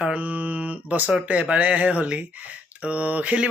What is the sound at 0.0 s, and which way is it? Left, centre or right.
Mantra, right.